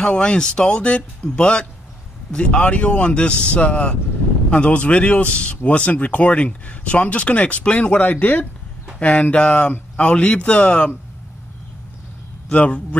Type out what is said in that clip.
How I installed it, but the audio on this on those videos wasn't recording. So I'm just going to explain what I did, and I'll leave the